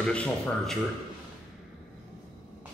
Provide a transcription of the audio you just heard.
Additional furniture.